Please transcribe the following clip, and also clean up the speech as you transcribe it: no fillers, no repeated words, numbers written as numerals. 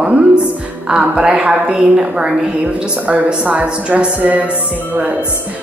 But I have been wearing a heap of just oversized dresses, singlets,